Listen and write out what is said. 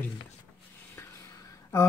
입니다.